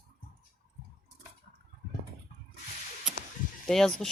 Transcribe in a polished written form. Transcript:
Beyaz kuş.